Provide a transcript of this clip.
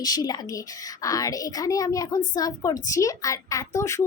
বেশি লাগে। আর এখানে আমি এখন সার্ভ করছি, আর এত।